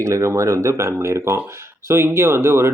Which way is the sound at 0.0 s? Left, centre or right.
Right.